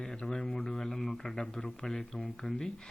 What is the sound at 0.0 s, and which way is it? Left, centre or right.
Speech, centre.